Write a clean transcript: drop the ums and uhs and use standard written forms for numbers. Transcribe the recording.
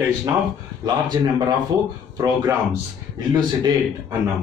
Of large number of programs, elucidate అన్నాం.